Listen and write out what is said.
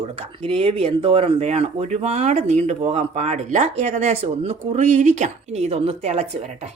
കൊടുക്കാം. ഗ്രേവി എന്തോരം വേണം, ഒരുപാട് നീണ്ടു പോകാൻ പാടില്ല, ഏകദേശം ഒന്ന് കുറുകിയിരിക്കണം. ഇനി ഇതൊന്ന് തിളച്ച് വരട്ടെ.